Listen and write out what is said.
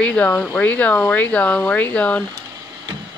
Where you going? Where you going? Where you going? Where you going?